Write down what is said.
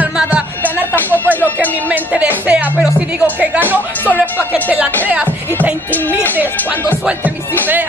Almada. Ganar tampoco es lo que mi mente desea, pero si digo que gano, solo es pa' que te la creas y te intimides cuando suelte mis ideas.